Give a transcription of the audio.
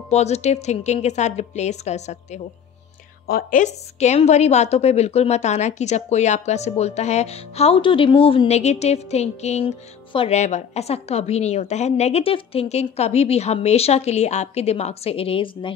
Positive thinking के साथ replace कर सकते हो। और इस स्कैम वाली बातों पे बिल्कुल मत आना कि जब कोई आपको ऐसे बोलता है how to remove negative thinking forever, ऐसा कभी नहीं होता है। नेगेटिव थिंकिंग कभी भी हमेशा के लिए आपके दिमाग से इरेज नहीं।